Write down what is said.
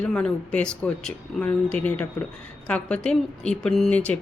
మనం ఉప్పు వేసుకోవచ్చు మనం తినేటప్పుడు. కాకపోతే ఇప్పుడు నేను